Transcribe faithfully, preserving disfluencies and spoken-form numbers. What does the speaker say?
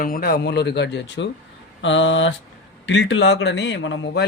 అనుకుంటే ఆ మోడ్లో రికార్డ్ చేయొచ్చు. టిల్ట్ లాక్డ్ అని మన మొబైల్.